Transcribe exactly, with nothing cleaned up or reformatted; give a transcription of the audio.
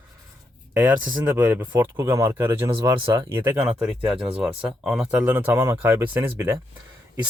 Eğer sizin de böyle bir Ford Kuga marka aracınız varsa, yedek anahtar ihtiyacınız varsa, anahtarlarını tamamen kaybetseniz bile.